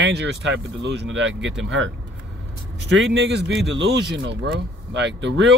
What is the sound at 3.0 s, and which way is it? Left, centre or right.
Speech, right.